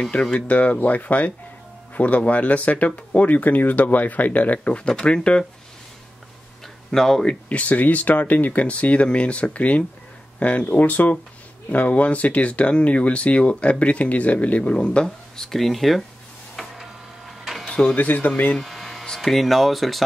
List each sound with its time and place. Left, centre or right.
0.1 s speech: left
6.9 s speech: centre
7.4 s speech: left
15.0 s speech: centre
16.5 s vehicle: centre
17.6 s a sound: centre
17.9 s speech: left
18.6 s a sound: centre
19.0 s speech: centre